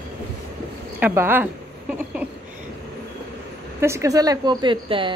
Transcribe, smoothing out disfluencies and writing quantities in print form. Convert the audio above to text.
अब्बा तशें कसले कोप येता.